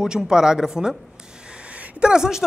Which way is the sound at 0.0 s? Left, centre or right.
Centre.